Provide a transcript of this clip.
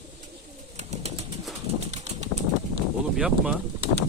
Oğlum yapma.